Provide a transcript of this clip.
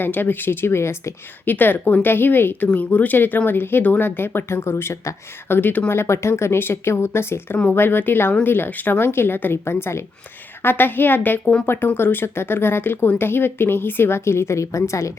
त्यांच्या भिक्षेची वेळ असते. इतर कोणत्याही वेळी तुम्ही गुरुचरित्रमधील हे 2 अध्याय पठण करू शकता. अगदी तुम्हाला पठण करणे शक्य होत नसेल तर मोबाईलवरती लावून दिलं, श्रवण केलं तरी पण चालेल. आता हे अध्याय कोण पठण करू शकतं तर घरातील कोणत्याही व्यक्तीने ही सेवा केली तरी पण चालेल.